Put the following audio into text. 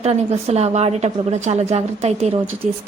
Electronic వస్తువులు వాడేటప్పుడు కూడా చాలా జాగ్రత్త అయితే ఈ రోజు తీసుకో.